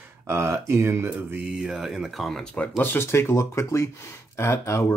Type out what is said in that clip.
in the comments. But let's just take a look quickly at our